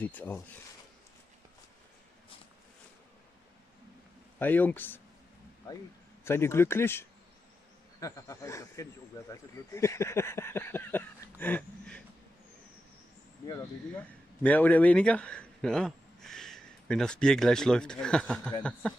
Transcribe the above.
Sieht's aus. Hi Jungs. Hi. Seid ihr glücklich? Das kenne ich irgendwer. Seid ihr glücklich? Mehr oder weniger? Mehr oder weniger? Ja. Wenn das Bier gleich läuft.